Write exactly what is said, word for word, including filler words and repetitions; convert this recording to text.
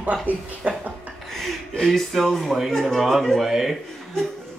My God. Yeah, he's still laying the wrong way.